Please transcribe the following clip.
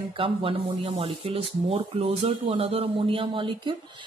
Come, one ammonia molecule is more closer to another ammonia molecule.